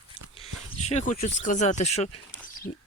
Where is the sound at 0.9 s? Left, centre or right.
Centre.